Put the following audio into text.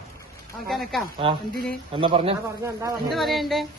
Okay. എന്തിന്? എന്നാ പറഞ്ഞ? എന്ത് പറയണ്ടേ?